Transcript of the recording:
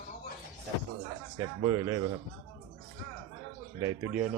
แซ่บเบอร์แล้ว แซ่บเวอร์เลยบ่ครับ ได้ตัวเดียวเนาะ